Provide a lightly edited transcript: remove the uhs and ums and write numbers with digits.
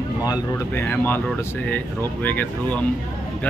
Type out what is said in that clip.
माल road पे हैं। माल road से रोप वे के थ्रू हम।